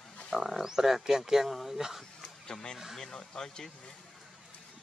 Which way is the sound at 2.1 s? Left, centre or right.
Centre.